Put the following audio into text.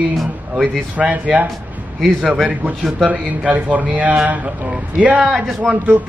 With his friends, yeah. He's a very good shooter in California. Uh-oh. Yeah, I just want to.